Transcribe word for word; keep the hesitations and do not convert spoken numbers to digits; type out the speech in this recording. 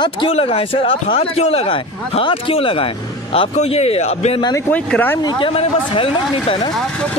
हाथ क्यों लगाएं सर? आप हाथ क्यों लगाएं? हाथ क्यों लगाएं? आपको ये अब मैंने कोई क्राइम नहीं किया, मैंने बस हेलमेट नहीं पहना।